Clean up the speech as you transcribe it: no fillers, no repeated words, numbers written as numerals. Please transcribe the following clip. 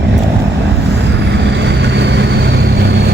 (no speech)